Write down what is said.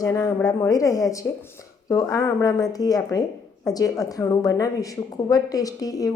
મજાના આમળા મળી રહ્યા છે. તો આ આમળામાંથી આપણે આજે અથાણું બનાવીશું. ખૂબ જ ટેસ્ટી એવું.